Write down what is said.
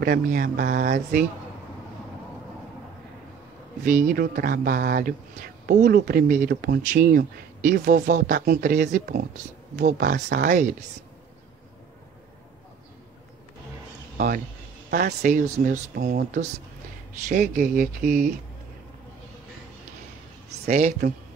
A minha base, viro o trabalho, pulo o primeiro pontinho e vou voltar com 13 pontos. Vou passar eles. Olha, passei os meus pontos, cheguei aqui, certo?